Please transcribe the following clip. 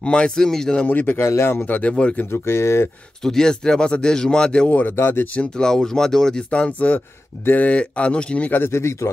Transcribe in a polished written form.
Mai sunt mici nelămuriri pe care le am, într-adevăr, pentru că studiez treaba asta de jumătate de oră, da? Deci sunt la o jumătate de oră distanță de a nu ști nimic despre Victron.